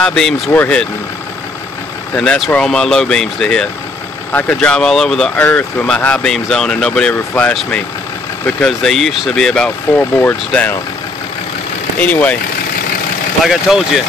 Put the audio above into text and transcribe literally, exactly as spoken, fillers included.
High beams were hitting, and that's where all my low beams to hit. I could drive all over the earth with my high beams on and nobody ever flashed me because they used to be about four boards down. Anyway, like I told you,